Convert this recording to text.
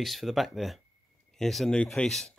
Piece for the back there. Here's a new piece.